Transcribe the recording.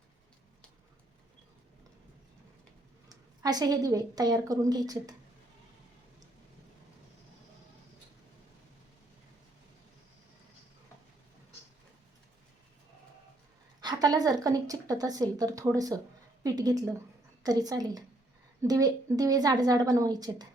असे हे दिवे तयार करून घ्यायचेत. हाताला जर कणिक चिकटत असेल तर थोडंसं पीठ घेतलं तरी चालेल. दिवे जाड जाड बनवायचेत.